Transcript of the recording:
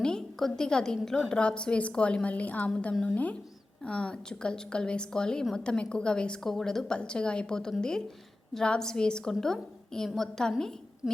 కొద్దిగా దీంట్లో డ్రాప్స్ వేసుకోవాలి. మళ్ళీ ఆముదం నూనె చుక్కలు చుక్కలు వేసుకోవాలి. మొత్తం ఎక్కువగా వేసుకోకూడదు, పల్చగా అయిపోతుంది. డ్రాప్స్ వేసుకుంటూ ఈ మొత్తాన్ని.